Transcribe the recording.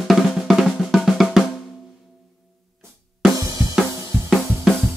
(no speech)